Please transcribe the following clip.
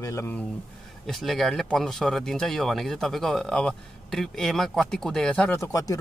बेला यसले गाडीले 15-16 दिन्छ। यो भनेको चाहिँ तपाईँको अब ट्रिप एमा कति कुदेको छ र त्यो कति।